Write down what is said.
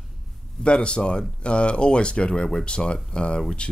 That aside, always go to our website, which